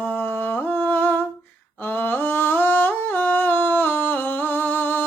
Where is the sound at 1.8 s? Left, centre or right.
Left.